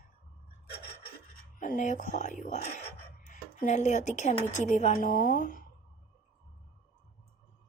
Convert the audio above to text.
အနေခွာယူရတယ်။နည်းလေးတော့တိခတ်မိကြည့်ပေးပါနော်။